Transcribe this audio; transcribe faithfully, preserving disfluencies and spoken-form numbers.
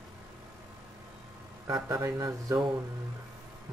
Katarina Zone.